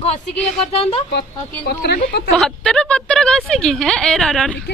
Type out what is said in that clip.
ଘଷିକି ଇଏ କରିଥାନ୍ତ। ପତ୍ର ପତ୍ର ଘଷିକି। ହେ ଏ ର ର।